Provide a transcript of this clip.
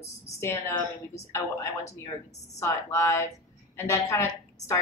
Stand up, and I went to New York and saw it live, and that kind of started.